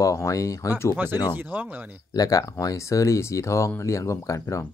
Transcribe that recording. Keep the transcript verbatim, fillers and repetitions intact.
บ่อหอยหอยจูบ หอย นะพี่น้อง เชอรี่สีทองแล้วนี่ และก็หอยเซอรี่สีทองเลี้ยงร่วมกันพี่น้อง